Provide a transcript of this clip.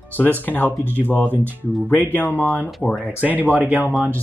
So this can help you digivolve into RaidGallantmon or X-Antibody Gallantmon, just